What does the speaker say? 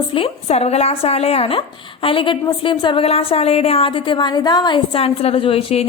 മുസ്ലിം സർവകലാശാലയാണ്. അലിഗഡ് മുസ്ലിം സർവകലാശാലയുടെ ആദ്യത്തെ വനിതാ വൈസ് ചാൻസലർ ചോദിച്ചു കഴിഞ്ഞാൽ